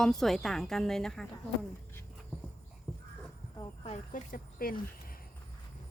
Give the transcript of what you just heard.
ความสวยต่างกันเลยนะคะทุกคน ต่อไปก็จะเป็น